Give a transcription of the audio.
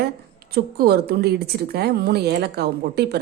சுக்கு ஒரு துண்டு இடிச்சிருக்கேன். 3 ஏலக்காவும் போட்டு இப்போ.